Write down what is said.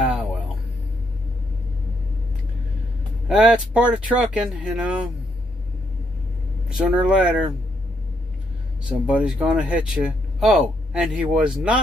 Ah, well. That's part of trucking, you know. Sooner or later, somebody's going to hit you. Oh, and he was not.